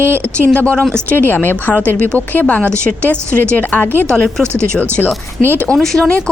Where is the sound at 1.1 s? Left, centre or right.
Left.